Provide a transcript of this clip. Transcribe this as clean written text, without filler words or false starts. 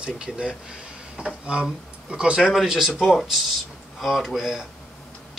Thinking there. Of course, AirManager supports hardware.